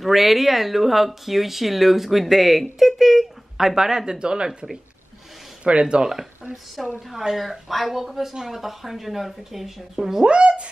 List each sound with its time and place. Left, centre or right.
0.0 s speech: centre; by 4.5 s right
5.6 s speech: right
7.1 s speech: centre
10.2 s speech: right